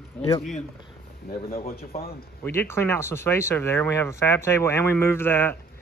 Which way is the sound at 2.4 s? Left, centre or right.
Centre.